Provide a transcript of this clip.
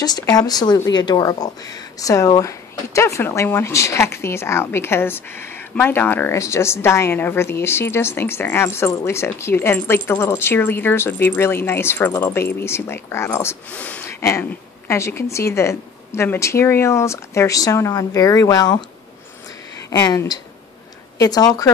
Just absolutely adorable. So you definitely want to check these out because my daughter is just dying over these. She just thinks they're absolutely so cute. And like the little cheerleaders would be really nice for little babies who like rattles. And as you can see, the materials, they're sewn on very well. And it's all